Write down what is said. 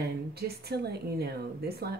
And just to let you know, this